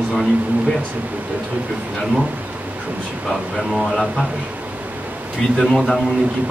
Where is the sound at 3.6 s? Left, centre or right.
Centre.